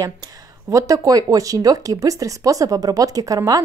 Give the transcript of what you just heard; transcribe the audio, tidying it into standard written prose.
Вот такой очень легкий и быстрый способ обработки кармана.